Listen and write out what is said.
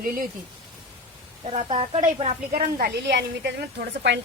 ठेवलेली होती. तर आता कढई पण आपली गरम झालेली आहे आणि मी त्याच्यामध्ये थोडंसं पाणी.